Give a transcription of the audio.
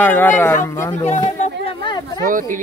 Agarra Armando.